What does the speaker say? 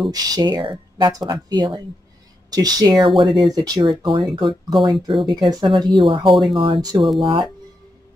Share. That's what I'm feeling. To share what it is that you're going through, because some of you are holding on to a lot.